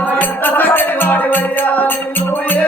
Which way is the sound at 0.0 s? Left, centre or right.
Left.